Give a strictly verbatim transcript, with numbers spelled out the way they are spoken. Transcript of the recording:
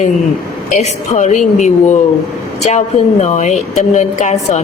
หนึ่ง Exploring Bee World เจ้าผึ้งน้อย ดำเนินการสอน